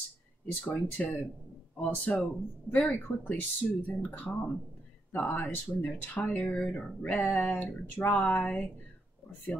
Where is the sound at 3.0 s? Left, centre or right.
Left.